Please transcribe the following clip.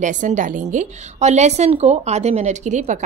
लहसुन डालेंगे और लहसुन को आधे मिनट के लिए पका।